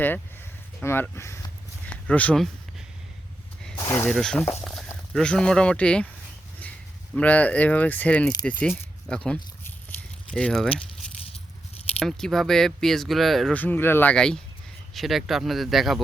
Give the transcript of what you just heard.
আমার রসুন, এই যে রসুন, রসুন মোটামুটি আমরা এইভাবে ছেড়ে নিতেছি এখন। এইভাবে আমি কিভাবে পেঁয়াজগুলো রসুনগুলো লাগাই সেটা একটু আপনাদের দেখাবো।